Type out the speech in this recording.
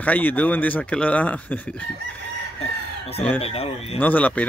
How you doing? Dice aquel, ¿verdad? No se la peinaron bien. No se la peinaron.